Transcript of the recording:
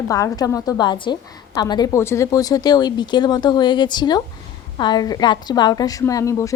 12টা মতো বাজে। আমাদের পৌঁছতে পৌঁছতে ওই বিকেল মতো হয়ে গেছিলো। আর রাত্রি 12টার সময় আমি বসে।